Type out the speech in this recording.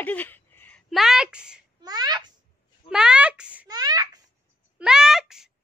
Max, Max, Max, Max, Max.